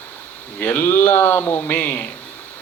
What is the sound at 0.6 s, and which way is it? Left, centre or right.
Speech, left.